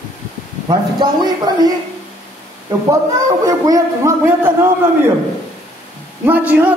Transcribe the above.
Vai ficar ruim para mim. Eu posso, não, eu aguento. Não aguenta não, meu amigo. Não adianta.